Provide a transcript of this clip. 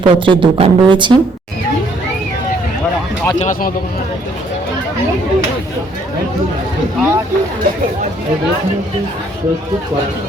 পত্রের দোকান রয়েছে। আমার চেনাশোনা দোকান। প্রস্তুত করা।